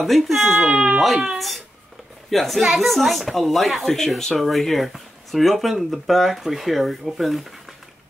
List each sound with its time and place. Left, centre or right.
0.0 s speech: centre
0.7 s speech: right
1.0 s speech: centre